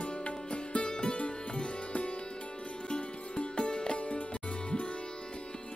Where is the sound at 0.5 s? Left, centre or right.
Left.